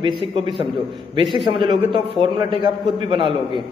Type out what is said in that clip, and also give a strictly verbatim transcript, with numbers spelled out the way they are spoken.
Basic को भी समझो। बेसिक समझ लोगे तो आप फॉर्मूला टैग आप खुद भी बना लोगे।